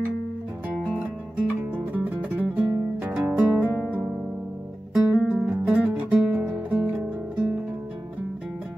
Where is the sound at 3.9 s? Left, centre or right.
Centre.